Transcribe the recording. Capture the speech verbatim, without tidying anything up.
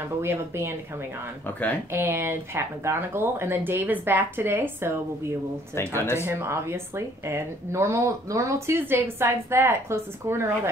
But we have a band coming on. Okay. And Pat McGonigal. And then Dave is back today, so we'll be able to talk Thank goodness. to him, obviously. And normal, normal Tuesday besides that, closest corner, all that.